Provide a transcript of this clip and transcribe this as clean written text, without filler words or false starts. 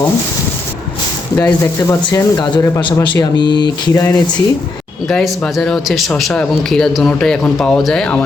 Guys দেখতে পাচ্ছেন গাজরের পাশাপাশি আমি ক্ষীরা এনেছি। গাইস বাজারে হচ্ছে শসা এবং ক্ষীরা দুটোটাই এখন পাওয়া যায়। আমার।